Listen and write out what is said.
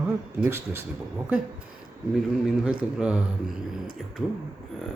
হয় নেক্সট লেসনে বলবো। ওকে, মিনহোয়াইল তোমরা একটু।